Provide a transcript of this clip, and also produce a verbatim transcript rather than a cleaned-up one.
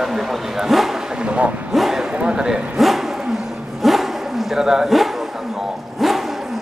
って本人が話しましたけども、えー、その中で寺田裕次郎さんの。